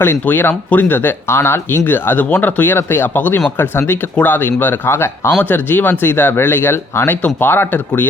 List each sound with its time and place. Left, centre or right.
0.0 s speech: left